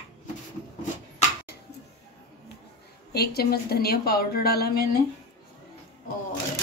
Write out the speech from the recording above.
1 चम्मच धनिया पाउडर डाला मैंने और।